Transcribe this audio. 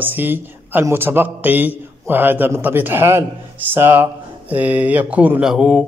المتبقي، وهذا من طبيعة الحال سيكون له.